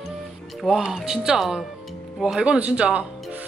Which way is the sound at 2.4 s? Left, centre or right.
Right.